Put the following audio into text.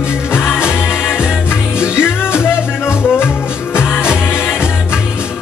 I had a dream. You love me no more. I had a dream.